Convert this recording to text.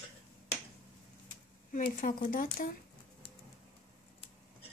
Mai fac o dată.